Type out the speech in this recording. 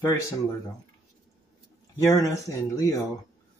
Very similar though. Uranus and Leo.